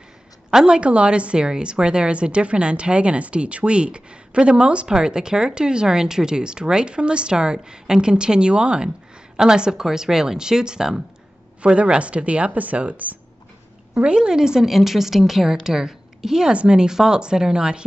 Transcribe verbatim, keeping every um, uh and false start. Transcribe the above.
Unlike a lot of series where there is a different antagonist each week, for the most part the characters are introduced right from the start and continue on, unless of course Raylan shoots them, for the rest of the episodes. Raylan is an interesting character. He has many faults that are not